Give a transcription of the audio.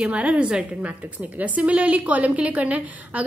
हमारा resultant matrix निकलेगा। Similarly column के लिए करना है, अगर।